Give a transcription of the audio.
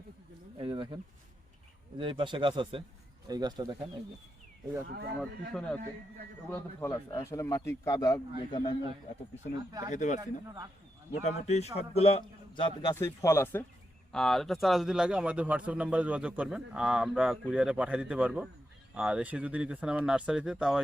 এই যে দেখেন, এই যে এই পাশে গাছ আছে, এই গাছটা দেখেন, এই যে এই গাছ আছে, আমার পিছনে আছে, এগুলোতে ফল আছে। আসলে মাটি কাদা, যেখানে আমি এত পিছনে দেখাইতে পারছি না। মোটামুটি সবগুলা জাত গাছেই ফল আছে। আর এটা চারা যদি লাগে আমাদের হোয়াটসঅ্যাপ নাম্বারে যোগাযোগ করবেন, আমরা কুরিয়ারে পাঠিয়ে দিতে পারবো। আর এসে যদি নিতে চান আমার নার্সারিতে, তাও।